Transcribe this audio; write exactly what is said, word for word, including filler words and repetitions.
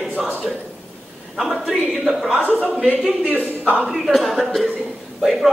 Exhausted. Number three, in the process of making this concrete and other basic byproducts,